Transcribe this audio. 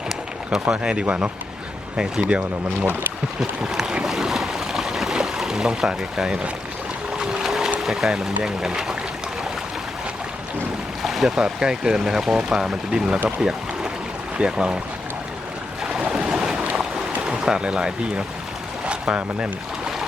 ค่อยๆให้ดีกว่าเนาะ ให้ทีเดียวเนาะมันหมด มันต้องสาดไกลๆหน่อย ใกล้ๆมันแย่งกัน อย่าสาดใกล้เกินนะครับ เพราะว่าปลามันจะดิ้นแล้วก็เปียก เปียกเรา ต้องสาดหลายๆที่เนาะ ปลามันแน่น